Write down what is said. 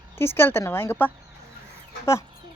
తీసుకెళ్తున్నావా? ఇంక పా పా.